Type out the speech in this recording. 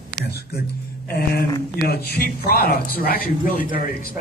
Yes, good. And, you know, cheap products are actually really very expensive.